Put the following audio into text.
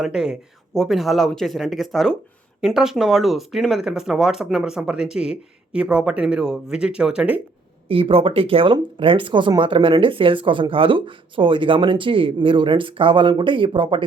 అంటే ఓపెన్ హాల్లా ఉంచేసి రెంట్కి ఇస్తారు. ఇంట్రెస్ట్ ఉన్న వాళ్ళు స్క్రీన్ మీద కనిపిస్తున్న వాట్సాప్ నెంబర్ సంప్రదించి ఈ ప్రాపర్టీని మీరు విజిట్ చేయవచ్చండి. ఈ ప్రాపర్టీ కేవలం రెంట్స్ కోసం మాత్రమేనండి, సేల్స్ కోసం కాదు. సో ఇది గమనించి మీరు రెంట్స్ కావాలనుకుంటే ఈ ప్రాపర్టీ.